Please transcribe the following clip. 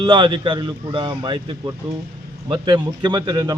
ಎಲ್ಲ ಅಧಿಕಾರಿಗಳು ಕೂಡ ಮಾಹಿತಿ ಕೊಟ್ಟು ಮತ್ತು ಮುಖ್ಯಮಂತ್ರಿ.